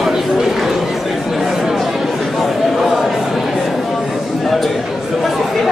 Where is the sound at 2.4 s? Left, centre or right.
Centre.